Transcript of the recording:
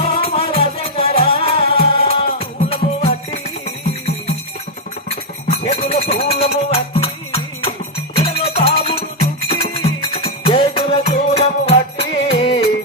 శూలము వట్టి, చేతుల శూలము వట్టి, మెడలో పామును చుట్టి. చేతుల శూలము బట్టి.